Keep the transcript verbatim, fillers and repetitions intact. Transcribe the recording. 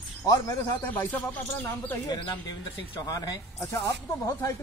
और मेरे साथ है भाई साहब, आप अपना नाम बताइए। मेरा नाम देवेंद्र सिंह चौहान है। अच्छा, आप तो बहुत साइकिल।